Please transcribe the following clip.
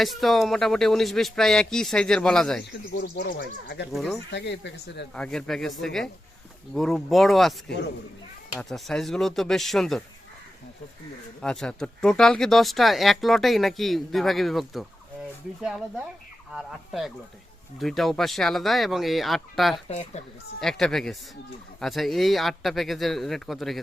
Size তো মোটামুটি 19-20 প্রায় একই সাইজের বলা যায়। কিন্তু গরু বড় ভাই, আগের গরু? প্যাকেজ থেকে এই প্যাকেজের আগের প্যাকেজ থেকে গরু বড় আজকে। আচ্ছা, সাইজগুলো তো বেশ সুন্দর। আচ্ছা, তো টোটাল কি 10টা এক লটেই নাকি দুই ভাগে বিভক্ত? দুইটা আলাদা আর আটটা এক লটে। দুইটা ওপাশে আলাদা এবং এই আটটা আটটা একটা প্যাকেজ। একটা প্যাকেজ। আচ্ছা, এই আটটা প্যাকেজের রেট কত রেখে?